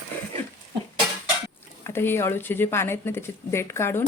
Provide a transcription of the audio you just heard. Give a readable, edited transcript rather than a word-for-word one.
आता ही अळूची जी पानं आहेत ना, त्याची देठ काढून.